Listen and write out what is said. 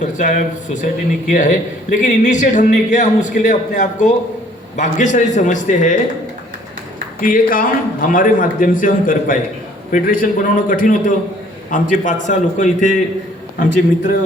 खर्चा है, सोसाइटी ने किया है, लेकिन इनिशिएट हमने किया। हम उसके लिए अपने आप को भाग्यशाली समझते हैं कि ये काम हमारे माध्यम से हम कर पाए। फेडरेशन बनवणं कठीण होतं। आमचे पाच सहा लोक इथे, आमचे मित्र।